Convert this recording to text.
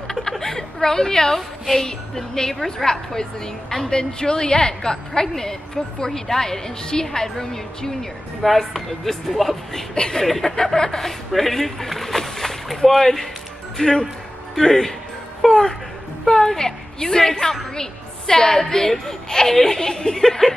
Romeo ate the neighbor's rat poisoning, and then Juliet got pregnant before he died, and she had Romeo Jr. That's just lovely. Ready? 1, 2, 3, 4, 5, Okay, you gotta count for me. 7, 8.